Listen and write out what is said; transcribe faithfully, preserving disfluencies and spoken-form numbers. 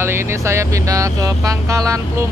Kali ini saya pindah ke Pangkalan Plumpang.